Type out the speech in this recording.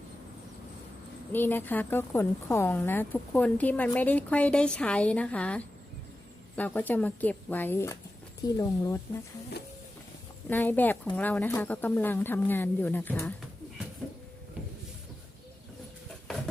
นี่นะคะก็ขนของนะ ทุกคนที่มันไม่ได้ค่อยได้ใช้นะคะ เราก็จะมาเก็บไว้ที่โรงรถนะคะ นายแบบของเรานะคะก็กำลังทำงานอยู่นะคะ